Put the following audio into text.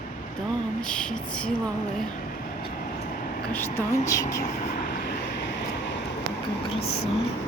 Там ще ціла алея каштанчиків. Така краса.